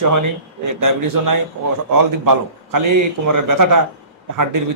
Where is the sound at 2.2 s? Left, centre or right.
Right.